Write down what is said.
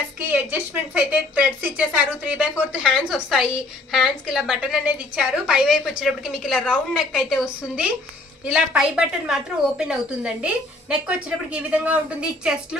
కి అడ్జస్ట్మెంట్స్ అయితే థ్రెడ్స్ ఇచ్చేసారు. 3/4 హ్యాండ్స్ వస్తాయి. హ్యాండ్స్ కి ఇలా బటన్ అనేది ఇచ్చారు. పై వైపు వచ్చేటప్పటికి మీకు ఇలా రౌండ్ నెక్ అయితే వస్తుంది. ఇలా పై బటన్ మాత్రం ఓపెన్ అవుతుందండి. నెక్ వచ్చేటప్పటికి ఈ విధంగా ఉంటుంది. చెస్ట్.